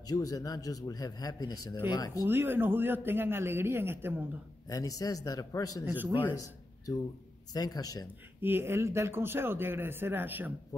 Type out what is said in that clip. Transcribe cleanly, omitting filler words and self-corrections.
Jews and non-Jews will have happiness in their Que lives. Judíos y no judíos tengan alegría en este mundo. And he says that a person is En su vida. Advised to thank Hashem Y él da el consejo de agradecer a Hashem.